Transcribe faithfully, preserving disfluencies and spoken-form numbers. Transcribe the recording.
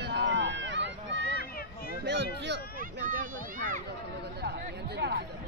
没有，只有没有，就是说其他人都全都跟在台湾一样，就你记得。